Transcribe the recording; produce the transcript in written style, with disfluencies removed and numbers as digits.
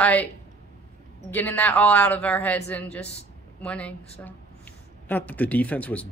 Getting that all out of our heads and just winning. So, not that the defense was